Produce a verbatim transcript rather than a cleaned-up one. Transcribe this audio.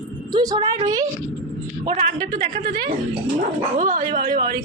তুই সরাই রুহি, ওর রাগটা একটু দেখাতে দে। ও বাবারে বাবারে বাবারে।